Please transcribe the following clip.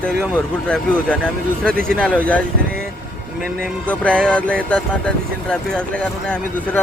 एकदम भरपूर ट्रॅफिक होते आणि आम्ही दुसऱ्या दिशेने आलो. ज्या दिशेने मी नेमकं प्रयागराजला येतात ना, त्या दिशेने ट्रॅफिक असल्या कारणाने आम्ही दुसऱ्या.